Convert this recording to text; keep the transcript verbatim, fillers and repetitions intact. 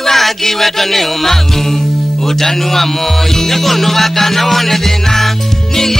Akiwetwa ni umau utanu wa moi nikunuva kana wone thina.